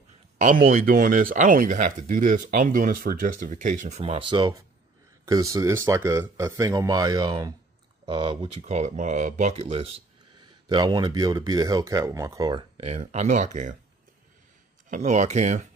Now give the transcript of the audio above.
I'm only doing this. I don't even have to do this. I'm doing this for justification for myself, because it's like a thing on my, what you call it, my bucket list, that I want to be able to beat a Hellcat with my car. And I know I can. I know I can.